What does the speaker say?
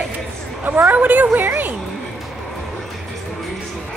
Aurora, what are you wearing?